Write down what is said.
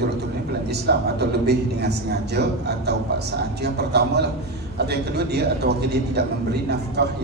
Turun dalam Islam atau lebih dengan sengaja atau paksaan. Itu yang pertama lah. Atau yang kedua, dia atau wakil dia tidak memberi nafkah.